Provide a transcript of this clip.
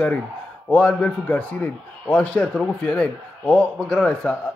Saarayn oo aan meel fog gaarsiinayn oo aan share-ta lagu fiicnayn oo ma garanaysaa.